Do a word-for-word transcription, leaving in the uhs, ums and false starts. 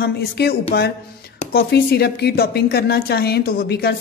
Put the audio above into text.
हम इसके ऊपर कॉफ़ी सिरप की टॉपिंग करना चाहें तो वो भी कर।